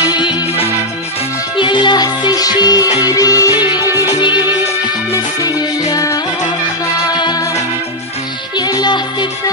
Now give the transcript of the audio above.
یه لحظه شیرینی مثل یه لبخند، یه لحظه.